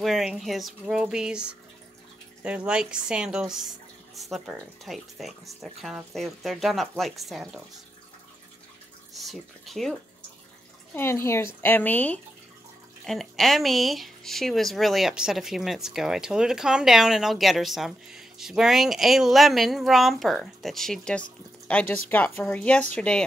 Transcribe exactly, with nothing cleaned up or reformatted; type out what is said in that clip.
Wearing his Robeez. They're like sandals, slipper type things. They're kind of, they, they're done up like sandals. Super cute. And here's Emmy. And Emmy, she was really upset a few minutes ago. I told her to calm down and I'll get her some. She's wearing a lemon romper that she just, I just got for her yesterday.